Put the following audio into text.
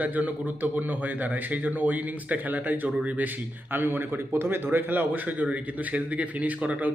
জন্য গুরুত্বপূর্ণ হয়ে দাঁড়ায়। সেই জন্য ওই ইনিংসটা খেলাটাই জরুরি বেশি আমি মনে করি। প্রথমে ধরে খেলা অবশ্যই জরুরি, কিন্তু শেষ দিকে ফিনিশ করাটাও।